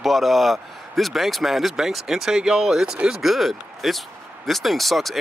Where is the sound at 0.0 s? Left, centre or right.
Centre.